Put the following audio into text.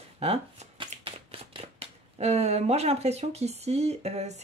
Hein. Moi, j'ai l'impression qu'ici,